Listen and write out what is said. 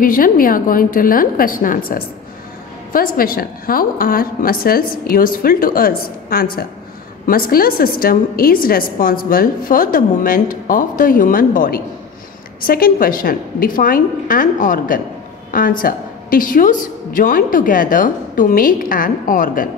Division, we are going to learn question answers. First question, how are muscles useful to us? Answer, muscular system is responsible for the movement of the human body. Second question, define an organ. Answer, tissues join together to make an organ.